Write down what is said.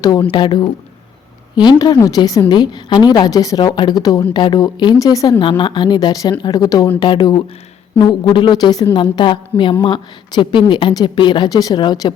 ఉంటాడు. ఏంట్రా నువ్వు చేసింది అని రాజేశ్వరరావు అడుగుతూ ఉంటాడు. ఏం చేశాను నాన్న అని దర్శన్ అడుగుతూ ఉంటాడు. నువ్వు గుడిలో చేసిందంతా మీ అమ్మ చెప్పింది అని చెప్పి రాజేశ్వరరావు.